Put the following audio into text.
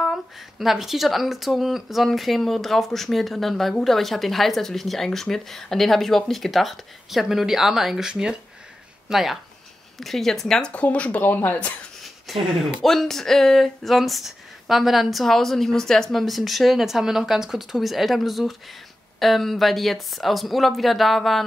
Dann habe ich T-Shirt angezogen, Sonnencreme draufgeschmiert und dann war gut. Aber ich habe den Hals natürlich nicht eingeschmiert. An den habe ich überhaupt nicht gedacht. Ich habe mir nur die Arme eingeschmiert. Naja, kriege ich jetzt einen ganz komischen braunen Hals. Und sonst waren wir dann zu Hause und ich musste erstmal ein bisschen chillen. Jetzt haben wir noch ganz kurz Tobis Eltern besucht, weil die jetzt aus dem Urlaub wieder da waren.